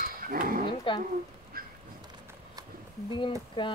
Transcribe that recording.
Дымка. Дымка.